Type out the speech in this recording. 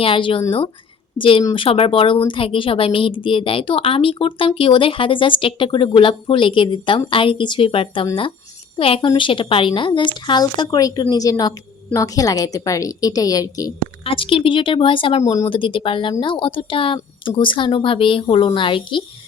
নেওয়ার জন্য, যে সবার বড় বোন থাকে সবাই মেহেদি দিয়ে দেয়। তো আমি করতাম কি, ওদের হাতে জাস্ট একটা করে গোলাপ ফুল এঁকে দিতাম, আর কিছুই পারতাম না। তো এখনও সেটা পারি না, জাস্ট হালকা করে একটু নিজের নখে লাগাইতে পারি, এটাই আর কি। আজকের ভিডিওটার ভয়েস আমার মন মতো দিতে পারলাম না, অতটা গোছানোভাবে হলো না আর কি।